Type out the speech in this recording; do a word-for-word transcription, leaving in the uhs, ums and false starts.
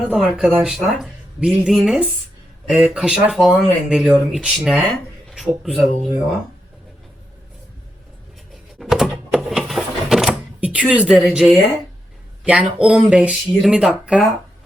Arada arkadaşlar bildiğiniz e, kaşar falan rendeliyorum içine. Çok güzel oluyor. iki yüz dereceye yani on beş yirmi dakika.